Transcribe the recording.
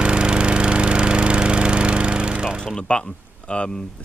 Starts on the button.